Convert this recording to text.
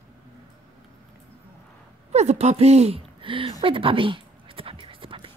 Where's the puppy? Where's the puppy? Where's the puppy? Where's the puppy?